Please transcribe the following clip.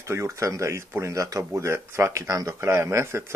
Jurcam da ispunim da to bude svaki dan do kraja meseca.